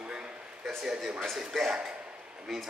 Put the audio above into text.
Moving. That's the idea. When I say back, it means